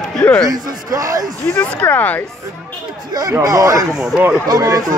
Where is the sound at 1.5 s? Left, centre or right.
Left.